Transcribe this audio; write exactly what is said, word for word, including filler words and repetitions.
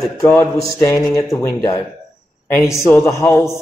That God was standing at the window, and he saw the whole